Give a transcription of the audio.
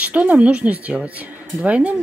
Что нам нужно сделать? Двойным